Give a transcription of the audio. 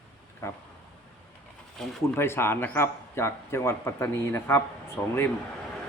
ครับ ของคุณไพศาลนะครับ จากจังหวัดปัตตานีนะครับสองเล่ม